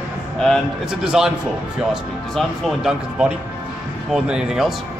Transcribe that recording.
And it's a design flaw, if you ask me. Design flaw in Duncan's body, more than anything else.